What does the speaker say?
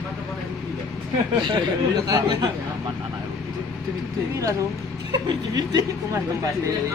Aman anak Ini langsung. Mas tempatnya.